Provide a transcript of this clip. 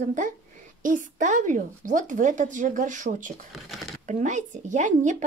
Да, и ставлю вот в этот же горшочек. Понимаете, я не